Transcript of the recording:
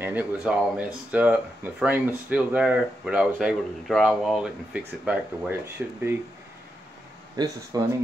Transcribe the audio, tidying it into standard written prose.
And it was all messed up. The frame was still there, but I was able to drywall it and fix it back the way it should be. This is funny.